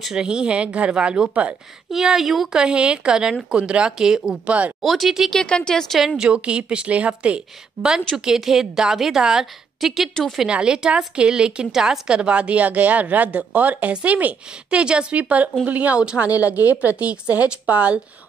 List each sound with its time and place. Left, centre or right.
0.1 s a woman's voice: centre
1.9 s a woman's voice: centre
2.5 s a woman's voice: centre
4.0 s a woman's voice: centre
4.5 s a woman's voice: right
4.8 s speech: centre
5.3 s speech: centre
6.1 s a woman's voice: right
8.3 s a woman's voice: centre
10.5 s a woman's voice: centre